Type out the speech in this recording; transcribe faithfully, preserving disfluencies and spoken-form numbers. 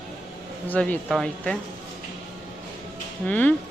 Завітайте. М?